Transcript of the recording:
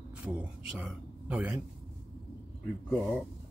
4, so no, we ain't. We've got